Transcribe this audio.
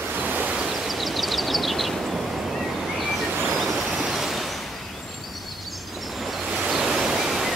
(no speech)